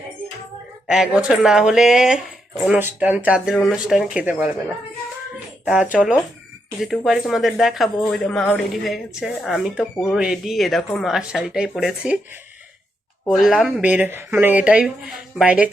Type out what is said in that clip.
1 বছর না হলে অনুষ্ঠান, চাঁদের অনুষ্ঠান খেতে পারবে না। তা চলো যেটুকু পারি তোমাদের দেখাবো। ওই যে মাও রেডি হয়ে গেছে, আমি তো পুরো রেডি। এ দেখো মার শাড়িটাই পরেছি, পরলাম, বের মানে এটাই বাইরে।